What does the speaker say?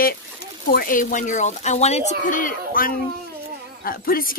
For a 1-year-old. I wanted to put it on, put it together.